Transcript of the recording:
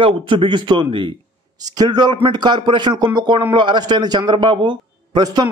ఉచ్చు బిగిస్తోంది. Skill development corporation కుంభకోణంలో అరెస్టైన చంద్రబాబు ప్రస్తుతం